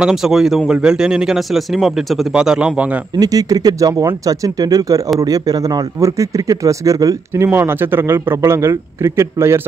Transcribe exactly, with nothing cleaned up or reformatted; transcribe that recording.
வணக்கம் சகோ, இது உங்கள் வேல்டேன். இன்னைக்கான சில சினிமா அப்டேட்ஸை பத்தி பார்த்தாரலாம் வாங்க. இன்னைக்கு கிரிக்கெட் ஜாம்பவான் சச்சின் டெண்டுல்கர் அவருடைய பிறந்த நாள். இவருக்கு கிரிக்கெட் ரசிகர்கள், சினிமா நட்சத்திரங்கள், பிரபலங்கள், கிரிக்கெட் பிளேயர்ஸ்.